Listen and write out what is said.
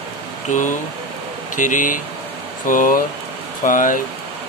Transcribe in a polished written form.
2 3 4 5.